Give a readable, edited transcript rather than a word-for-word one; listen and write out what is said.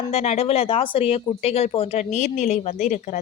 அந்த நடுவில் தான் சிறிய குட்டைகள் போன்ற நீர்நிலை வந்து இருக்கிறது.